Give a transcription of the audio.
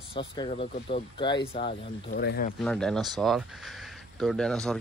Subscribe कर दो। तो गाइस आज हम धो रहे हैं अपना डायनासोर। तो डायनासोर।